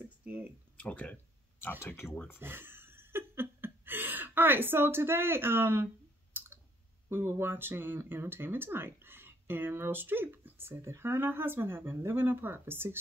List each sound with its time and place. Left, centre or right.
0.7 s speech: centre
2.4 s laughter: right
7.1 s speech: right